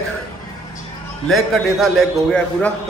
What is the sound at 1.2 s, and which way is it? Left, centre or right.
A man's voice, centre.